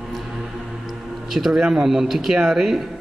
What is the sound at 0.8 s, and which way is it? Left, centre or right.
Music, centre.